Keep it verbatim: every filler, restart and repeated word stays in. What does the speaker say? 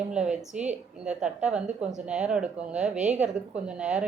வச்சு இந்த தட்டை வந்து கொஞ்சம் நேரம் எடுக்குங்க, வேகிறதுக்கு கொஞ்சம் நேரம்.